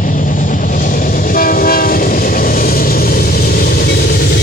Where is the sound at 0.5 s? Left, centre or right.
Left.